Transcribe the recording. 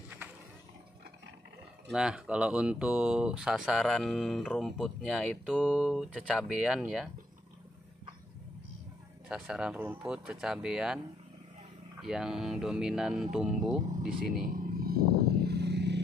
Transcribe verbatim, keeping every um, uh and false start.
Nah, kalau untuk sasaran rumputnya itu cecabean ya. Sasaran rumput cecabean yang dominan tumbuh di sini.